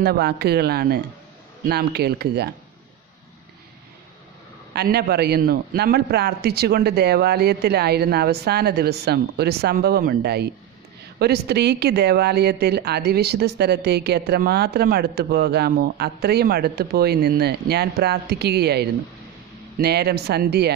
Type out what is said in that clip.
വാക്കുകളാണ് നാം കേൾക്കുക. അന്ന പറയുന്നു, നമ്മൾ പ്രാർത്ഥിച്ചുകൊണ്ട് ദേവാലയത്തിലായിരുന്ന അവസാന ദിവസം ഒരു സംഭവമുണ്ടായി. ഒരു സ്ത്രീക്ക് ദേവാലയത്തിൽ അതിവിശുദ്ധ സ്ഥലത്തേക്ക് എത്രമാത്രം അടുത്തു പോകാമോ അത്രയും അടുത്തു പോയി നിന്ന് ഞാൻ പ്രാർത്ഥിക്കുകയായിരുന്നു. നേരം സന്ധ്യയായി.